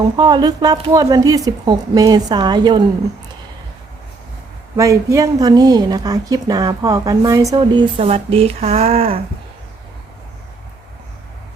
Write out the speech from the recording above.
วงพ่อลึกลับงวดวันที่ 16 เมษายน ไว้เพียงเท่านี้นะคะ คลิปหน้าพ้อกันใหม่โชคดีสวัสดีค่ะ